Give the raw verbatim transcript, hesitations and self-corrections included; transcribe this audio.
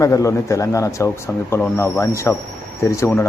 నగర్లోని తెలంగాణ చౌక్ సమీపంలో ఉన్న వైన్ షాప్ తెరిచి ఉండడం.